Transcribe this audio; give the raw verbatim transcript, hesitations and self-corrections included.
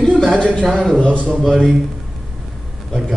Can you imagine trying to love somebody like God?